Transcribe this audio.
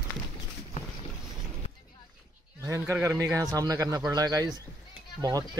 भयंकर गर्मी का यहाँ सामना करना पड़ रहा है गाइस, बहुत।